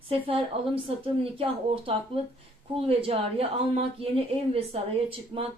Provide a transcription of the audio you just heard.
Sefer, alım satım, nikah, ortaklık, kul ve cariye almak, yeni ev ve saraya çıkmak.